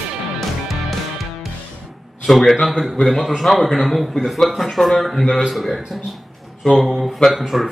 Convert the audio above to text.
So we are done with the motors now. We're going to move with the flight controller and the rest of the items. So flight controller.